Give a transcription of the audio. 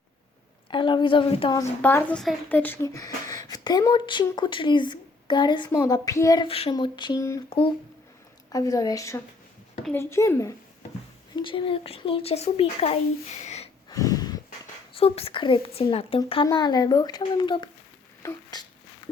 Elo widzowie, witam was bardzo serdecznie w tym odcinku, czyli z Garry's Moda, pierwszym odcinku. A widzowie, jeszcze będziemy, kliknijcie subika i subskrypcji na tym kanale, bo chciałbym do